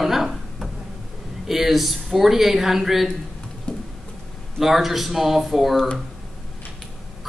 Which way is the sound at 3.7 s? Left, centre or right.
Left.